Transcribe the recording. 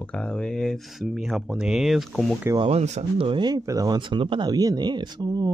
Cada vez mi japonés como que va avanzando, pero avanzando para bien, ¿eh? Eso.